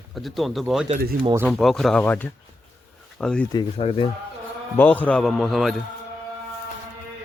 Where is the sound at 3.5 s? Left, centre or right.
Left.